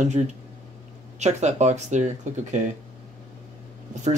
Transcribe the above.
100. Check that box there, click OK. The first